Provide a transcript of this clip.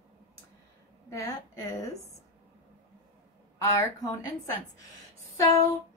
That is our cone incense. So